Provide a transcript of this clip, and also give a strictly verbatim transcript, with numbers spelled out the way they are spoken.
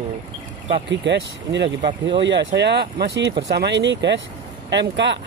Pagi guys, ini lagi pagi. Oh ya, saya masih bersama ini guys, M K.